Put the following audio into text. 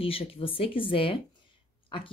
Lixa que você quiser. Aqui.